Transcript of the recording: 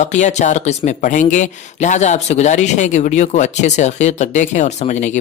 बकिया चार किस्में पढ़ेंगे। लिहाजा आपसे गुजारिश है कि वीडियो को अच्छे से आखिर तक देखें और समझने की।